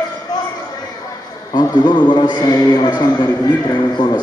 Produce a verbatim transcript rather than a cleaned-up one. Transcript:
Antud olukorras sai Aleksander Dmitrijev kollase.